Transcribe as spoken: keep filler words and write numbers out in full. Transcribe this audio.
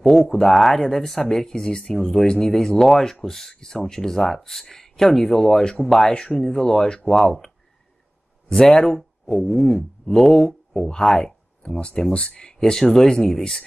Pouco da área deve saber que existem os dois níveis lógicos que são utilizados, que é o nível lógico baixo e o nível lógico alto. zero ou um, low ou high. Então nós temos estes dois níveis.